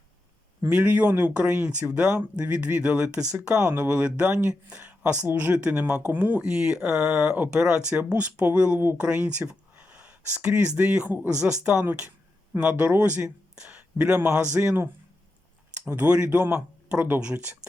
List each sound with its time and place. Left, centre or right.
0.7 s speech: right
1.9 s speech: centre; by 5.5 s right
5.5 s speech: right
6.4 s speech: centre
11.3 s speech: centre
14.2 s speech: right
15.8 s speech: right
16.0 s speech: centre